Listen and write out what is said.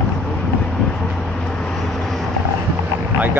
I